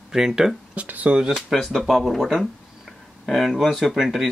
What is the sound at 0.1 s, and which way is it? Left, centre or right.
Speech, centre.